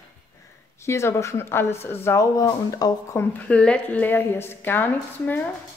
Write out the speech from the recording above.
Hier ist aber schon alles sauber und auch komplett leer. Hier ist gar nichts mehr.